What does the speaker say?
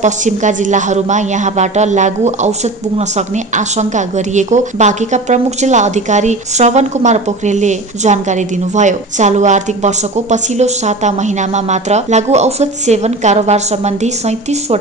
पश्चिमका जिल्लाहरूमा यहाँबाट लागू औषध पुग्न सक्ने आशंका गरिएको बाँकेका प्रमुख जिल्ला अधिकारी श्रवण कुमार पोखरेलले जानकारी दिनुभयो। चालु आर्थिक वर्षको पछिल्लो साता महिनामा मात्र लागू औषध सेवन कारोबार सम्बन्धी 37 वटा।